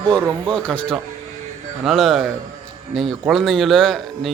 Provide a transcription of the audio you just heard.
ரொம்ப கஷ்டம். அதனால் நீங்கள் குழந்தைங்கள.